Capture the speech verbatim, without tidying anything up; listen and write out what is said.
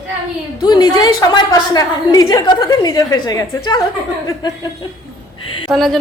তুই নিজেই সময় পাস না, নিজের কথাতে নিজে ফেসে গেছে। চল। জন্য।